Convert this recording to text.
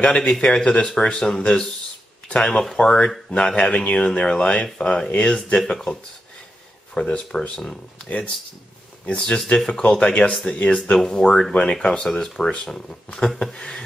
Got to be fair to this person. This time apart, not having you in their life, is difficult for this person. It's just difficult, I guess, is the word when it comes to this person.